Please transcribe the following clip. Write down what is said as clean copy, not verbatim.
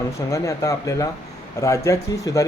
अनुषंगाने आता आपल्याला राज्याची सुधारित.